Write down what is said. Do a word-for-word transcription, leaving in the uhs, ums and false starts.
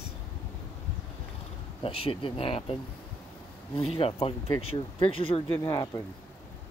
That shit didn't happen. You got a fucking picture. Pictures or it didn't happen.